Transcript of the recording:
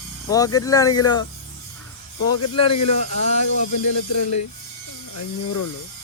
പോക്കറ്റിലാണെങ്കിലോ ആകെ പാപ്പന്റെ എത്ര ഉള്ളു? 500 ഉള്ളൂ.